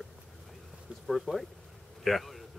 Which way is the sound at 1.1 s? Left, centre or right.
Centre.